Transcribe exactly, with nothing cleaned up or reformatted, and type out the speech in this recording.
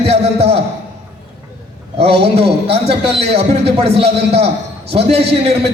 ರೀತಿಯಾದಂತಹ ಆ, ಒಂದು ಕಾನ್ಸೆಪ್ಟ್ ಅಲ್ಲಿ ಅಭಿವೃದ್ಧಿಪಡಿಸಲಾದಂತಹ ಸ್ವದೇಶಿ ನಿರ್ಮಿತ.